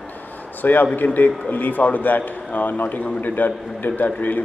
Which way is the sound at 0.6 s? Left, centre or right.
Left.